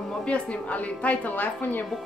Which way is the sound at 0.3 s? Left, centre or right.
Left.